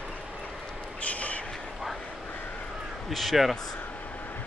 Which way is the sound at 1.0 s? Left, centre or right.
Left.